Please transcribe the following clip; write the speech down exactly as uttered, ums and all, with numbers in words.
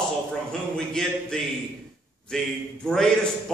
From whom we get the, the greatest